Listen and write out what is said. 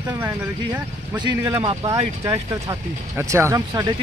महंग रखी है मशीन के लिए मापा हाइट, चेस्ट और छाती। अच्छा। जंप 3.5।